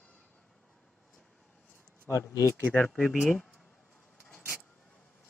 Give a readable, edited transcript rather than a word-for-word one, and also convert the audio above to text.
और एक इधर पे भी है।